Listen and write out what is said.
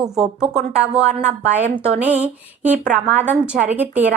ఒప్పుకుంటావో అన్న భయంతోనే ఈ ప్రమాదం జరిగి తీరా.